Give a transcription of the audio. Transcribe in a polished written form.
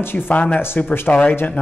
Once you find that superstar agent,